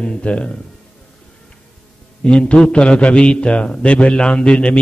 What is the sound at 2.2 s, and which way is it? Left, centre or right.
A man's voice, left.